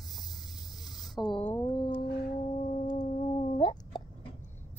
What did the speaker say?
Flip.